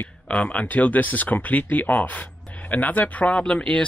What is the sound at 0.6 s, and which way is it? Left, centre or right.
Speech, left.